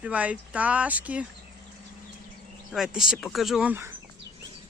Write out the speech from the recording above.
Співають пташки. Давайте ще покажу вам.